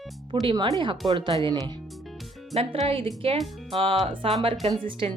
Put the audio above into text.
ಪುಡಿ ಮಾಡಿ ಹಾಕ್ಕೊಳ್ತಾ ಇದ್ದೀನಿ. ನಂತರ ಇದಕ್ಕೆ ಸಾಂಬಾರು ಕನ್ಸಿಸ್ಟೆನ್ಸಿ.